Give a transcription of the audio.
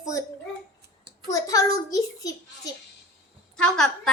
ฝืด ฝืดเท่าลูก20 10เท่ากับ